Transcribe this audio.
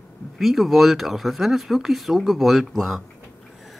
wie gewollt aus, als wenn es wirklich so gewollt war.